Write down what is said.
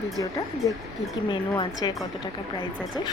ভিডিওটা, যে কী কী মেনু আছে, কত টাকা প্রাইস আছে।